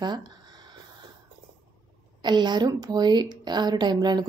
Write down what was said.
എല്ലാവരും പോയി ആ ഒരു ടൈമിലാണ്.